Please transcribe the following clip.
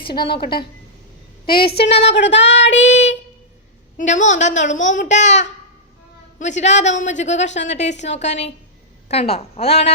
ഉണ്ടോ നോക്കട്ടെ, ടേസ്റ്റ് ഉണ്ടോ നോക്കട്ടെ. താടി എന്റെ മോൻ തന്നോളൂ. മോമുട്ടാ ഉമ്മച്ചിയുടെ ആദം ഉമ്മച്ചിക്ക് കഷ്ണം ടേസ്റ്റ് നോക്കാനേ. കണ്ടോ, അതാണ്.